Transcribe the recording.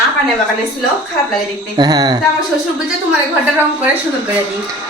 আঁকানে বাগানে ছিল, খারাপ লাগে দেখতে। হ্যাঁ। তা আমার শ্বশুর বলছে তোমার এই ঘরটা রং করে সুন্দর করে দিই।